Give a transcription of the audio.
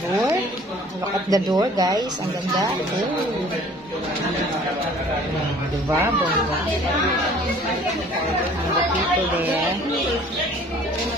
Door. Look at the door, guys. Ang ganda. Oh. Diba? Bongga. And the people there.